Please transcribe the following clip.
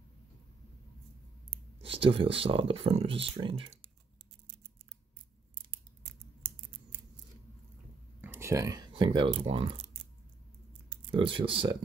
Still feels solid up front, which is strange. Okay, I think that was one. Those feel set.